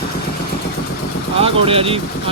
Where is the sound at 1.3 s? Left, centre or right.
Centre.